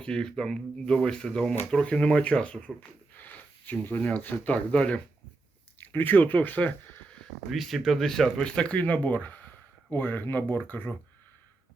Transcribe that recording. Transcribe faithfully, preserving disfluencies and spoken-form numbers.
Їх там довести до ума. Трохи нема часу, щоб чим зайнятися. Так, далі. Ключі, оце все двісті п'ятдесят. Ось такий набор. Ой, набор кажу.